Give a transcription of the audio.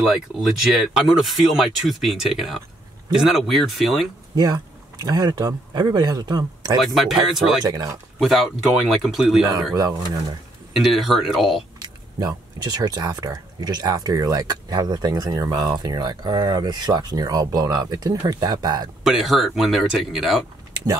Like legit, I'm going to feel my tooth being taken out. Yeah. Isn't that a weird feeling? Yeah, I had it done. Everybody has it done. Like my parents were like taken out without going like completely under. Without going under. And did it hurt at all? No, it just hurts after. You're just after, you're like, you have the things in your mouth and you're like, oh, this sucks, and you're all blown up. It didn't hurt that bad. But it hurt when they were taking it out? No.